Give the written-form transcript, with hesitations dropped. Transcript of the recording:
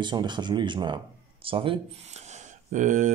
اللي خرجوا ليك جمعهم، صافي.